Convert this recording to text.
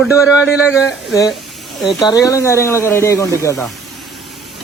Food പരിപാടിയിലേക്ക് കറികളും കാര്യങ്ങളൊക്കെ റെഡി ആയിക്കൊണ്ടിരിക്കുക കേട്ടോ.